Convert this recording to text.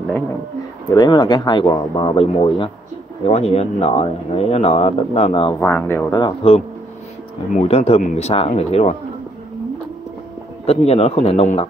Đấy, cái đấy mới là cái hay của bầy mồi nhá. Đấy, có nhìn nở này, đấy, nó nở rất là vàng đều, rất là thơm, mùi rất là thơm, người xa cũng người thấy rồi. Tất nhiên là nó không thể nồng nặc.